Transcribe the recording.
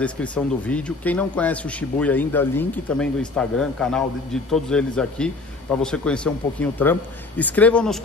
Descrição do vídeo. Quem não conhece o Shibuya ainda, link também do Instagram, canal de todos eles aqui, para você conhecer um pouquinho o trampo. Escrevam nos